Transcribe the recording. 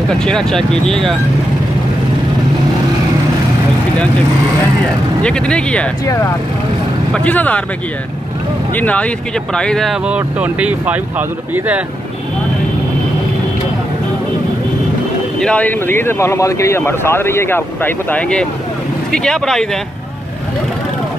इसका चेहरा चेक कीजिएगा, इसकी लेंथ चेक कीजिएगा। ये कितने की है? 25,000 रुपये की है जी। नाज़रीन इसकी जो प्राइस है वो 25,000 रुपीज़ है। जी नाज़रीन मज़ीद मालूमात के लिए हमारे साथ रहिए कि आपको प्राइस बताएंगे। इसकी क्या प्राइस है?